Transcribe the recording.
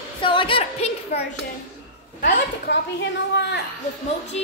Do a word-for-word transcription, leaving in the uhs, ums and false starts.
So I got a pink version. I like to copy him a lot with Mochi.